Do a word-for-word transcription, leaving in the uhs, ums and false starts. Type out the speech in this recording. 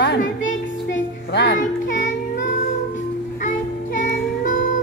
My big space. Run. I can move. I can move.